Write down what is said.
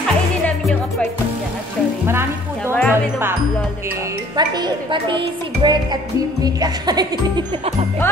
Kainin namin yung apartment niya actually. Marami po doon Marami lollipop. Lollipop. Okay. Pati si Brett at Bimby kakainin.